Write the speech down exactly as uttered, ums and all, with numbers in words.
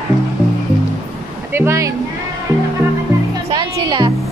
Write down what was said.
Ate Vine, saan sila?